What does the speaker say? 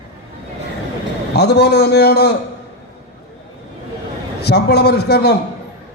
അതുപോലെ തന്നെയാണ് ശമ്പള പരിഷ്കരണം.